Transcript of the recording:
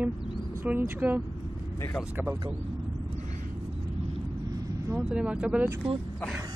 Sluníčko. Michal s kabelkou. No, tady má kabelečku.